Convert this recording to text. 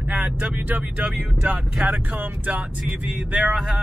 At www.catacomb.tv. There I